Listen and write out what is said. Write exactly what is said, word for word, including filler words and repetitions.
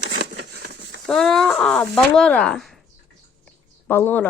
Sonra aa, Ballora. Ballora.